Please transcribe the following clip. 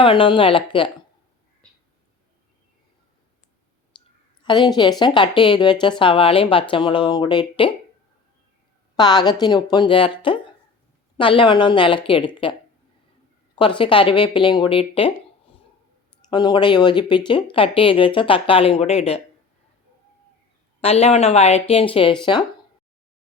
നല്ലവണ്ണം ഒന്ന് ഇളക്കുക. അതിനുശേഷം കട്ട് ചെയ്ത് വെച്ച സവാളയും പച്ചമുളകും കൂടെ ഇട്ട് പാകത്തിന് ഉപ്പും ചേർത്ത് നല്ലവണ്ണം ഒന്ന് ഇളക്കിയെടുക്കുക. കുറച്ച് കറിവേപ്പിലയും കൂടി ഇട്ട് ഒന്നും കൂടെ യോജിപ്പിച്ച് കട്ട് ചെയ്ത് വെച്ച തക്കാളിയും കൂടെ ഇടുക. നല്ലവണ്ണം വഴറ്റിയതിന് ശേഷം.